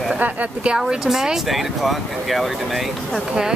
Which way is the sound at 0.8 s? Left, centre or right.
Centre.